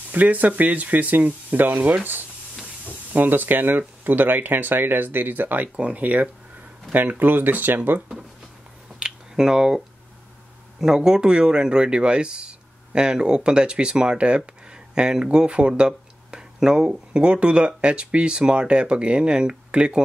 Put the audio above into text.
Place a page facing downwards on the scanner to the right hand side, as there is an icon here, and close this chamber. Now go to your Android device and open the HP Smart app and go to the HP Smart app again and click on.